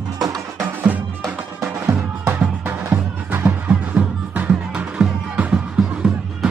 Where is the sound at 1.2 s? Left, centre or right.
Right.